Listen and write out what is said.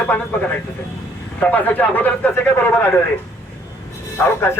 पानच बघा नाही तिथे. तपासाच्या अगोदरच कसे काय बरोबर आढळले? अहो, कशा?